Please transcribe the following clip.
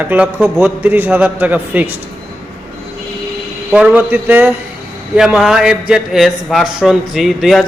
1,32,000 টাকা ফিক্সড। পরবর্তীতে Yamaha FZS version 3, দুই।